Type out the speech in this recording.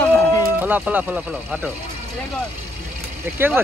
फला फला फला फला हटो। एक।